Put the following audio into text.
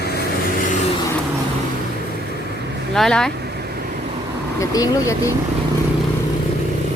ลอยลอย อย่าติ้งลูกอย่าติ้ง